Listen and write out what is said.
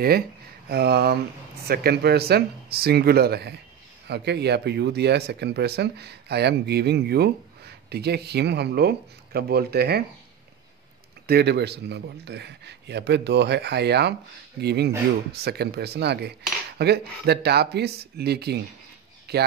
ये second person singular है। Okay, यहाँ पे यू दिया है second person, I am giving you, ठीक है। हिम हम लोग कब बोलते हैं? थर्ड पर्सन में बोलते हैं। यहाँ पे दो है, I am giving you, second person आगे। Okay, the tap is leaking, क्या?